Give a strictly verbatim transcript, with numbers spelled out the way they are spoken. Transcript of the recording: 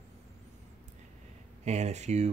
And if you